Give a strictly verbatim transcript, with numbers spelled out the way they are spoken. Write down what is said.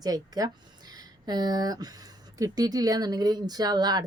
അയക്കുക. കിട്ടിയിട്ടില്ല എന്നുണ്ടെങ്കിൽ ഇൻഷാ അള്ളാ.